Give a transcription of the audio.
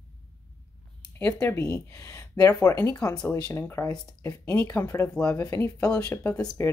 If there be, therefore, any consolation in Christ, if any comfort of love, if any fellowship of the Spirit,